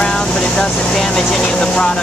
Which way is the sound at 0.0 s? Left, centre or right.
Centre.